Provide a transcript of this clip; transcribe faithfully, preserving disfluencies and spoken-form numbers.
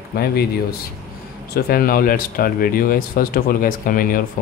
My videos. So friend, now let's start video guys. First of all guys, come in your phone.